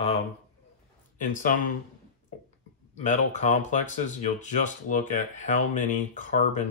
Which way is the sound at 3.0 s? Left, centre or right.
Left.